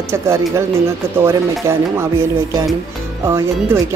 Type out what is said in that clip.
പച്ചക്കറികൾ നിങ്ങൾക്ക് തോരൻ വയ്ക്കാനും അവിയൽ വയ്ക്കാനും എന്ത് വയ്ക്കാനും.